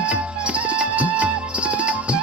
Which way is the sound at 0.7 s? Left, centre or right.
Right.